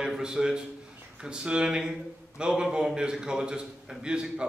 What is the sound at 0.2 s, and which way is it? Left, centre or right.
A man's voice, centre.